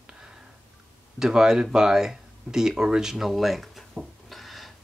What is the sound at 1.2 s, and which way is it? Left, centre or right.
Speech, centre.